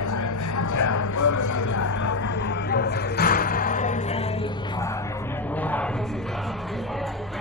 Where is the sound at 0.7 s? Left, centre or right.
Left.